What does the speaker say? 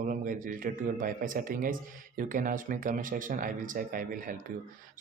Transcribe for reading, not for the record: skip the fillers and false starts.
Problem related to your Wi-Fi setting guys, you can ask me in comment section. I will check, I will help you.